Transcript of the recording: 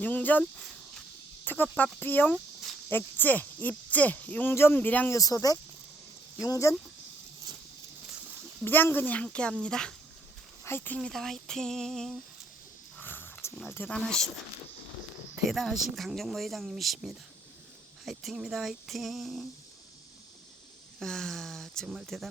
융전 특업밥 비용 액제, 입제, 융전 미량요소백, 융전 밀양근이 함께합니다. 화이팅입니다. 화이팅. 정말 대단하시다. 대단하신 강정모 회장님이십니다. 화이팅입니다. 화이팅. 아, 정말 대단.